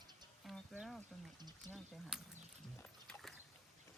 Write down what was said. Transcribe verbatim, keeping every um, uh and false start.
ออกแล้วตัวนั้นยังแต่หา